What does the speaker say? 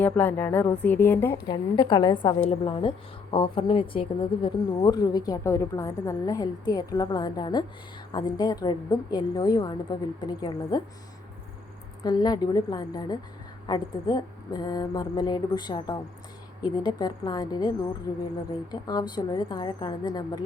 Plant ആണ്. റോസീഡിയന്റെ രണ്ട് colours available ആണ്. ഓഫറിന് വെച്ചേക്കുന്നത് വെറും 100 രൂപയ്ക്കാട്ടോ ഒരു പ്ലാന്റ്. നല്ല ഹെൽത്തി ആയിട്ടുള്ള പ്ലാന്റ് ആണ്. അതിന്റെ റെഡും യെല്ലോയും ആണ് ഇപ്പോൾ വിൽപ്പനയ്ക്കുള്ളത്. നല്ല അടിപൊളി പ്ലാന്റാണ്. അടുത്തത് മർമലേഡ് ബുഷാട്ടോ. ഇതിന്റെ പെർ പ്ലാന്റിന് 100 രൂപയുള്ള റേറ്റ്. ആവശ്യമുള്ളവർ താഴെ കാണുന്ന നമ്പറിൽ.